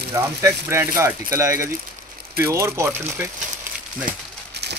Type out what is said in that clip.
Ramtex brand का article आएगा जी, pure cotton पे। नहीं।